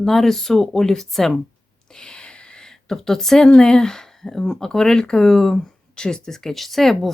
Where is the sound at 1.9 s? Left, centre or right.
Centre.